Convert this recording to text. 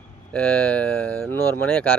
இன்னொரு முனையை.